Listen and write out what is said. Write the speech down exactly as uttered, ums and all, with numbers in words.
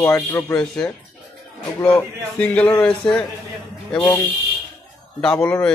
Wardrobe রয়েছে, ওগুলো সিঙ্গেলও রয়েছে এবং ডাবলও রয়েছে।